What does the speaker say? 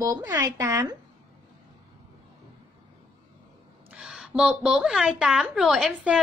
1428. 1428 rồi em sale.